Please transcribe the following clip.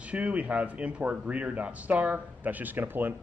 2, we have import greeter.star. That's just going to pull in